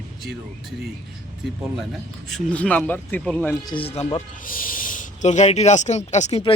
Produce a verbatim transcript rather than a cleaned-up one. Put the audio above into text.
Zero three triple nine, হ্যাঁ, খুব সুন্দর number, triple nine chassis number. তো গাড়িটির asking asking price.